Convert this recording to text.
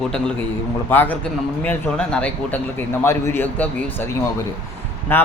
கூட்டங்களுக்கு உங்களை பார்க்குறதுக்கு நம்ம உண்மையாக சொல்கிறேன், நிறைய கூட்டங்களுக்கு இந்த மாதிரி வீடியோவுக்கு தான் வியூஸ் அதிகமாக வரும். நான்.